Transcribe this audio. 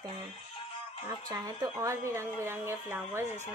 हैं। आप चाहें तो और भी रंग बिरंगे फ्लावर्स इसमें।